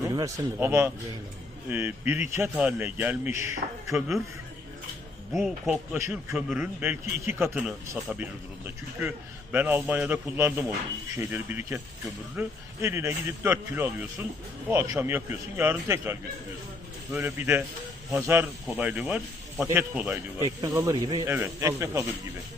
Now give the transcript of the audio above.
Üniversitenin de Ama biriket haline gelmiş kömür bu koklaşır kömürün belki iki katını satabilir durumda. Çünkü ben Almanya'da kullandım o şeyleri, biriket kömürünü. Eline gidip 4 kilo alıyorsun. O akşam yakıyorsun. Yarın tekrar götürüyorsun. Böyle bir de pazar kolaylığı var, paket kolaylığı var. Ekmek alır gibi. Evet, ekmek alır gibi.